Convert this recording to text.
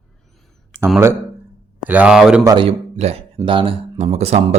നമ്മൾ എല്ലാവരും പറയും അല്ലേ, എന്താണ് നമുക്ക് സമ്പത്ത്.